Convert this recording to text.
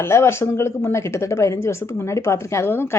பல வருஷங்களுக்கு முன்னே, கிட்டத்தட்ட 15 வருஷத்துக்கு முன்னாடி பார்த்துருக்கேன். அது வந்து.